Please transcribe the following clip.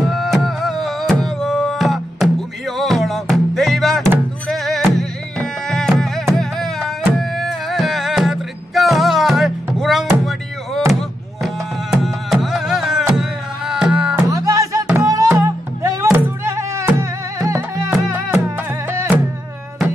ഭൂമിയോളം ദൈവത്തുടെ തൃക്കാൽ പുറം വടിയോ. ആകാശത്തോളം ദൈവത്തുടെ.